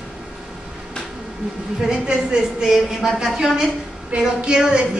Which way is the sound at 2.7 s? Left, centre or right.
Centre.